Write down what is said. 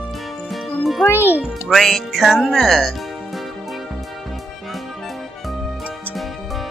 Green. Red color.